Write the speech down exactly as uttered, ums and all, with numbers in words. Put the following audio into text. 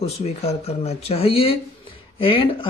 को स्वीकार करना चाहिए। एंड।